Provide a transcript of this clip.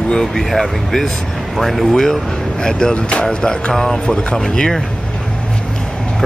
We'll be having this brand new wheel at dubsandtires.com for the coming year.